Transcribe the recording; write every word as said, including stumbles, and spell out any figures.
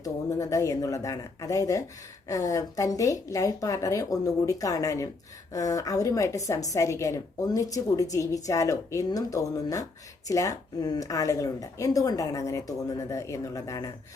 തോന്നുന്നത് എന്നുള്ളതാണ്. അതായത് തന്റെ ലൈഫ് പാർട്ണറെ ഒന്നുകൂടി കാണാനും അവരുമായിട്ട് സംസാരിക്കാനും ഒന്നിച്ചു കൂടി ജീവിച്ചാലോ എന്നും തോന്നുന്ന ചില ആളുകളുണ്ട്. എന്തുകൊണ്ടാണ് അങ്ങനെ തോന്നുന്നത് എന്നുള്ളതാണ്.